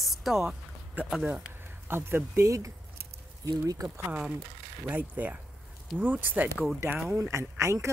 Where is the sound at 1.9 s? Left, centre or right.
Right.